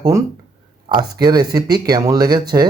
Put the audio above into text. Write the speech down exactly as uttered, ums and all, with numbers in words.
আজকের রেসিপি কেমন লেগেছে।